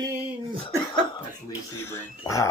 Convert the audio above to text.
That's Lee Sebring. Wow.